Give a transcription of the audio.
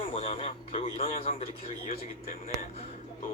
뭐냐면 결국 이런 현상들이 계속 이어지기 때문에 또.